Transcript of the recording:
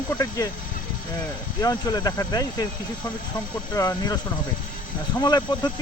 সংকটের যে এ অঞ্চলে দেখা দেয়, সেই কৃষি শ্রমিক সংকট নিরসন হবে। সমলয় পদ্ধতি।